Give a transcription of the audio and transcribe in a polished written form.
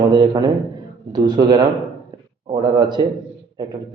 আমাদের এখানে 200 গ্রাম অর্ডার আছে একটা।